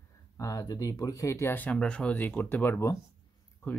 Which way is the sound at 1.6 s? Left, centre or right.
Centre.